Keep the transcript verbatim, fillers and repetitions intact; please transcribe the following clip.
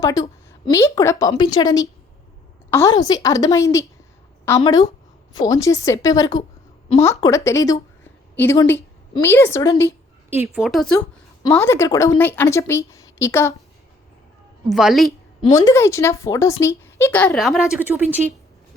పాటు మీకు కూడా పంపించాడని ఆ రోజే అర్థమైంది. అమ్మడు ఫోన్ చేసి చెప్పే వరకు మాకు కూడా తెలీదు. ఇదిగోండి, మీరే చూడండి, ఈ ఫొటోసు మా దగ్గర కూడా ఉన్నాయి అని చెప్పి ఇక వల్లి ముందుగా ఇచ్చిన ఫొటోస్ని ఇక రామరాజుకు చూపించి.